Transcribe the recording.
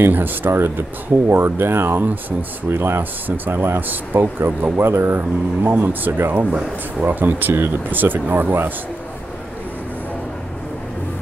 Has started to pour down since I last spoke of the weather moments ago, but welcome to the Pacific Northwest.